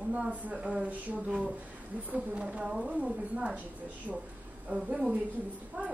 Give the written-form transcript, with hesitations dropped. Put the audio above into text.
У нас щодо відступлення права вимоги значиться, що вимоги, які відступають,